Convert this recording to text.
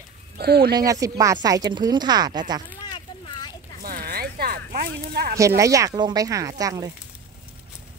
คู่หนึ่งอะ10 บาทใส่จนพื้นขาดอะจ้ะ หมาไอ้สัตว์ ไม่นู่นน่ะ เห็นแล้วอยากลงไปหาจังเลย